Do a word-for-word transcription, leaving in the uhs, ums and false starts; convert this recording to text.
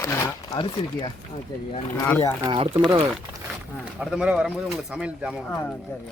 அரிசி இருக்கியா? ஆ, சரியா. நான் அடுத்த- அடுத்த முறை அடுத்த முறை வரும்போது உங்களுக்கு சமையல் ஜாமான். ஆ, சரி.